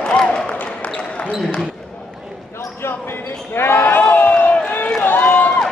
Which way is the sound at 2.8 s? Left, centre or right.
Left.